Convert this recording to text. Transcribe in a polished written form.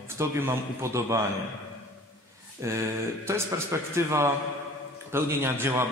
W Tobie mam upodobanie. To jest perspektywa pełnienia dzieła.